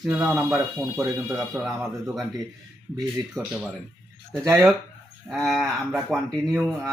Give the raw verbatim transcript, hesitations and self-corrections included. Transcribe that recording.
স্ক্রিনে দেওয়া নাম্বারে ফোন করে কিন্তু আপনারা আমাদের দোকানটি ভিজিট করতে পারেন। তো যাই হোক, আহ, আমরা কন্টিনিউ।